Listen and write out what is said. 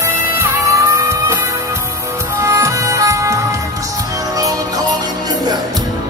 I remember standing on the corner at midnight.